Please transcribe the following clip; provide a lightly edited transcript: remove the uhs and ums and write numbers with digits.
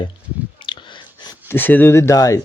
সে যদি দায়।